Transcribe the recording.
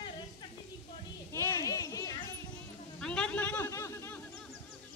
ಏ ಹಂಗಾತ್ ಮಕ್ಕೋ.